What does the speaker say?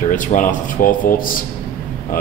It's run off of 12 volts.